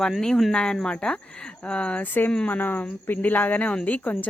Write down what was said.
అవన్నీ ఉన్నాయన్నమాట. సేమ్ మన పిండి లాగానే ఉంది కొంచెం.